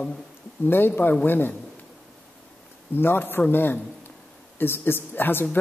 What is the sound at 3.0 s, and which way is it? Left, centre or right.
Speech, left.